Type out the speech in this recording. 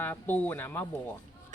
ปู่นะมาบอก